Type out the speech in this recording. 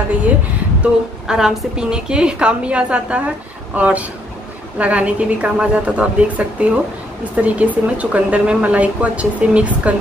गई है, तो आराम से पीने के काम भी आ जाता है और लगाने के भी काम आ जाता है। तो आप देख सकते हो इस तरीके से मैं चुकंदर में मलाई को अच्छे से मिक्स कर।